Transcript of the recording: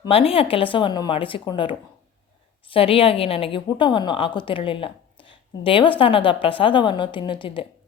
ಮನೆಯ ಕೆಲಸವನ್ನು ಮಾಡಿಸಿಕೊಂಡರು. ಸರಿಯಾಗಿ ನನಗೆ ಊಟವನ್ನು ಹಾಕುತ್ತಿರಲಿಲ್ಲ. ದೇವಸ್ಥಾನದ ಪ್ರಸಾದವನ್ನು ತಿನ್ನುತ್ತಿದ್ದೆ.